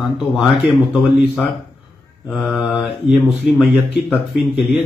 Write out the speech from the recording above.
तो वहां के मुतवल्ली साहब ये मुस्लिम मैयत की तदफीन के लिए